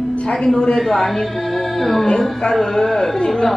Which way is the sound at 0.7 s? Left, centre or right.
Centre.